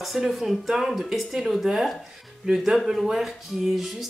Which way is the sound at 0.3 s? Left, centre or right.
Centre.